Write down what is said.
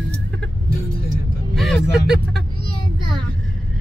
Ja zam. Nie da.